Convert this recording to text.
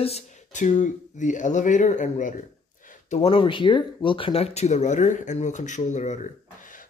To the elevator and rudder. The one over here will connect to the rudder and will control the rudder.